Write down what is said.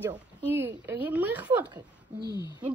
И мы их фоткаем. Ні.